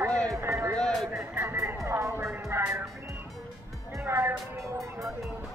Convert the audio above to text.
Leg, leg. 10-minute call for New Rider B. New Rider B will be looking.